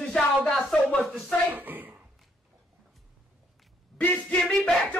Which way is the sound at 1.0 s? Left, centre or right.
Centre.